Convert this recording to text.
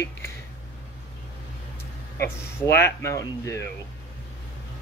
A flat Mountain Dew.